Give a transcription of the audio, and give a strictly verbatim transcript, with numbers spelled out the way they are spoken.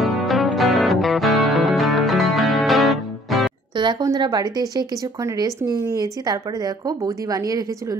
তো দেখো বন্ধুরা, বাড়িতে এসে কিছুক্ষণ রেস্ট নিয়ে নিয়েছি। তারপরে দেখো বৌদি বানিয়ে রেখেছিল।